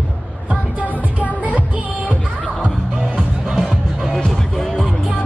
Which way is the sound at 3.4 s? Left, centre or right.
Centre.